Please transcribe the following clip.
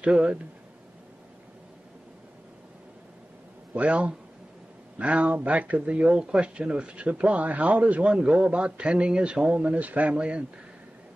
Well, now back to the old question of supply. How does one go about tending his home and his family and